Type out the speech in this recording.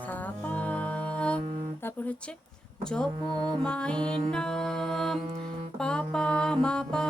ধা পা। তারপর হচ্ছে জপ মায়ের নাম, পা পা মা পা।